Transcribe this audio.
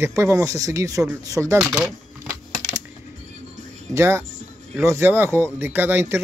Después vamos a seguir soldando ya los de abajo de cada interruptor.